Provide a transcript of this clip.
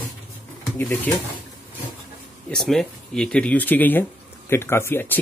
ये देखिए, इसमें ये किट यूज की गई है। किट काफ़ी अच्छी।